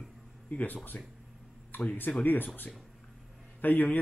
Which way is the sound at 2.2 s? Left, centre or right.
Left.